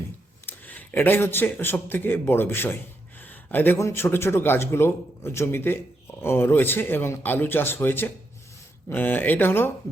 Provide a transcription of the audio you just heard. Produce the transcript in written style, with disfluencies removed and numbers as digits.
এটাই হচ্ছে সবথেকে বড় বিষয়। আর দেখুন, ছোট ছোট গাছগুলো জমিতে রয়েছে এবং আলু চাষ হয়েছে। এটা হলো।